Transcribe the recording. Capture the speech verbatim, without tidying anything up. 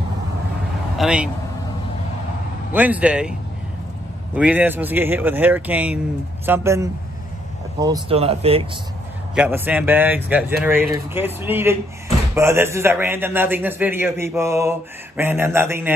I mean, Wednesday, Louisiana's supposed to get hit with hurricane something. Our pole's still not fixed. Got my sandbags, got generators in case you need it. But this is a random nothingness video, people. Random nothingness.